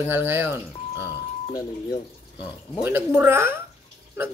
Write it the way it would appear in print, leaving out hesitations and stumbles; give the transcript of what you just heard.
Ngayon. Na ninyo. Oh. Mo'y nagmura.